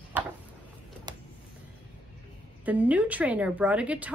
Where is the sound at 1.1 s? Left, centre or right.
Centre.